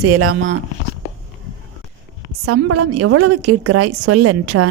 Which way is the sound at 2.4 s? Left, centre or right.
Right.